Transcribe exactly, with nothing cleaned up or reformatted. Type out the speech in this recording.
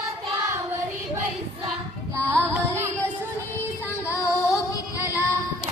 त्यावरी बैसा. त्यावरी बसुनी सांगा ओ की त्याला.